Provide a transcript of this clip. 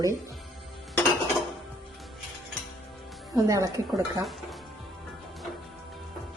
ഒന്ന് ഇളക്കി കൊടുക്കാം.